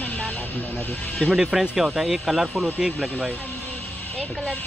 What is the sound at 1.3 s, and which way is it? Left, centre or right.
Speech, centre.